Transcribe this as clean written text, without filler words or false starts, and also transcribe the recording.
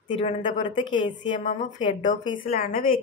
തിരുവനന്തപുരത്ത് KCMMF head ഓഫീസിലാണ്.